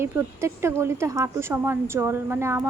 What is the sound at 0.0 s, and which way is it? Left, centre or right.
A woman's voice, centre.